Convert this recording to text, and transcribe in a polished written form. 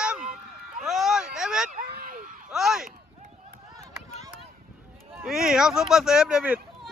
มเฮ้ย เดวิด เฮ้ย นี่ครับ super save เดวิด